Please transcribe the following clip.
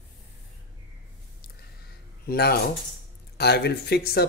Now I will fix a